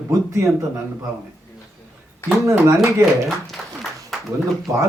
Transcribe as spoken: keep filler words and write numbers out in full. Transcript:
ಬುತ್ತಿ ಅಂತ ನನ್ನ ಭಾವನೆ. ಇನ್ನು ನನಗೆ ಒಂದು ಪಾತ್ರ.